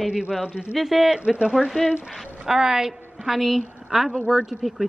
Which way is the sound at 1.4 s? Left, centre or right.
Right.